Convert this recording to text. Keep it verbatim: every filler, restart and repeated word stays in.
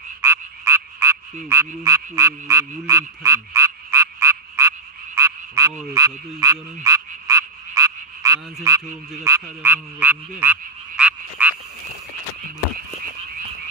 그 울음보 울림판. 어우, 저도 이거는 난생 처음 제가 촬영하는 것인데 뭐.